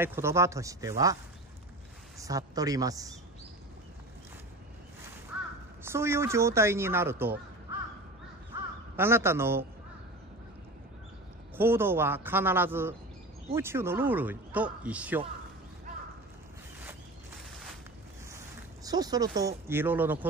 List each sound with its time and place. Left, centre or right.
0.0 s speech: centre
2.2 s speech: centre
5.3 s crow: centre
5.9 s speech: centre
8.9 s speech: centre
11.5 s speech: centre
18.9 s speech: centre